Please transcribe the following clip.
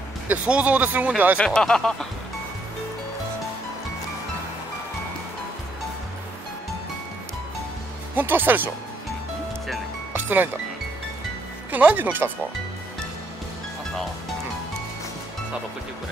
いや、想像でするもんじゃないですか。本当はしたでしょ。してない。あ、してないんだ。今日何時に起きたんですか？朝。朝6時くらい。